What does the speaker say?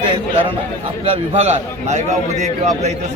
कारण आपल्या विभागात नायगावमध्ये किंवा आपल्या इथं.